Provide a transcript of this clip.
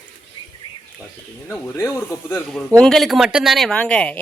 பார்த்துட்டீங்கன்னா ஒரே ஒரு கப்பு தான் இருக்கு போல. உங்களுக்கு மட்டும்தானே வாங்க.